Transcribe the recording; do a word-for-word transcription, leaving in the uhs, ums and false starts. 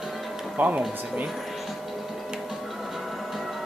Bomb opposite me.